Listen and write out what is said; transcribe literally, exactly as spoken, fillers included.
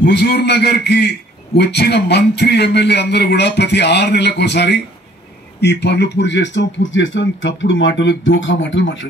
హుజూర్ నగర్ కి వచ్చిన మంత్రి, ఎమ్మెల్యే అందరూ కూడా ప్రతి ఆరు నెలలకు ఒకసారి ఈ పనులు పూర్తి చేస్తాం, పూర్తి చేస్తాం, తప్పుడు మాటలు, దోఖా మాటలు మాట్లాడారు.